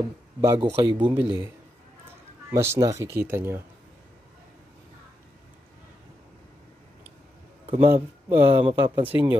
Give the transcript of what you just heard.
Bago kayo bumili, mas nakikita nyo. Kung mapapansin nyo,